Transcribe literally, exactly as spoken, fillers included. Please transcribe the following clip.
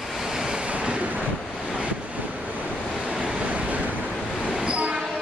(no speech)